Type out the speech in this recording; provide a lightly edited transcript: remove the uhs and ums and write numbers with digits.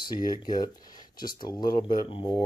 See it get just a little bit more.